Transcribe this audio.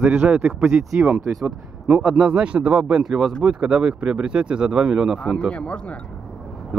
Заряжают их позитивом. То есть вот, ну, однозначно два Бентли у вас будет, когда вы их приобретете за 2 миллиона фунтов. А мне можно?